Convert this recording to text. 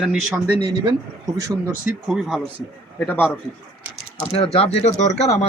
নিঃসন্দেহে নিয়ে নেবেন, খুবই সুন্দর ছিপ, খুবই ভালো ছিপ। এটা 12 ফিট। আপনারা যার যেটা দরকার আমার।